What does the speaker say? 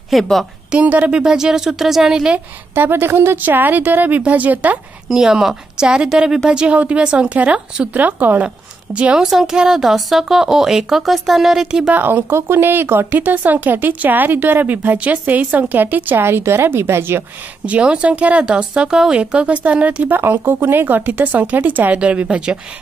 ହେବ। 3 ଦ୍ୱାରା ବିଭାଜ୍ୟର ସୂତ୍ର ଜାଣିଲେ। ତାପରେ ଦେଖନ୍ତୁ 4 ଦ୍ୱାରା ବିଭାଜ୍ୟତା ନିୟମ। 4 ଦ୍ୱାରା ବିଭାଜ୍ୟ ହେଉଥିବା ସଂଖ୍ୟାର ସୂତ୍ର କ'ଣ? ଯେଉଁ ସଂଖ୍ୟାର ଦଶକ ଓ ଏକକ ସ୍ଥାନରେ ଥିବା ଅଙ୍କକୁ ନେଇ ଗଠିତ ସଂଖ୍ୟାଟି 4 ଦ୍ୱାରା ବିଭାଜ୍ୟ, ସେହି ସଂଖ୍ୟାଟି 4 ଦ୍ୱାରା ବିଭାଜ୍ୟ। ଯେଉଁ ସଂଖ୍ୟାର ଦଶକ ଆଉ ଏକକ ସ୍ଥାନରେ ଥିବା ଅଙ୍କକୁ ନେଇ ଗଠିତ ସଂଖ୍ୟାଟି 4 ଦ୍ୱାରା ବିଭାଜ୍ୟ।